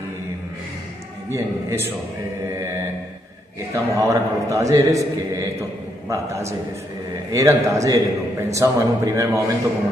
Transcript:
Bien, eso. Estamos ahora con los talleres, que estos talleres, eran talleres, lo pensamos en un primer momento como